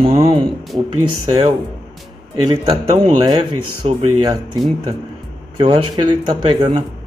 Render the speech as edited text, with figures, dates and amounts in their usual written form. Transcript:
Mão, o pincel, ele tá tão leve sobre a tinta que eu acho que ele tá pegando.